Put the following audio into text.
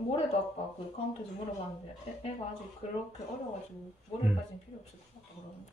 모래도 아까 그 카운터에서 물어봤는데 애가 아직 그렇게 어려가지고 모래까지는 필요 없을 것 같다 그러던데.